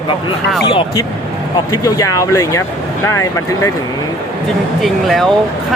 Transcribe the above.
แบบขี่ออกทริปยาวๆไปเลยอย่างเงี้ยได้บันทึกได้ถึง จริง ๆ แล้ว